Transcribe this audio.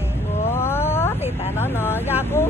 Wah, titenono iki aku.